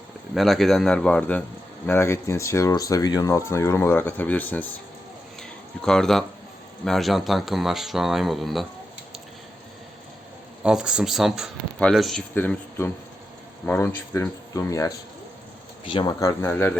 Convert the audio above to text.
Merak edenler vardı. Merak ettiğiniz şeyler olursa videonun altına yorum olarak atabilirsiniz. Yukarıda mercan tankım var. Şu an ay modunda. Alt kısım samp. Palyaço çiftlerimi tuttuğum, maron çiftlerimi tuttuğum yer. Pijama kardinaller de.